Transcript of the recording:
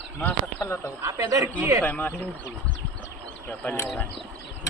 मासा खाल्ला तर. आपल्या धर की. काय मासे त्या पल्ल्याला.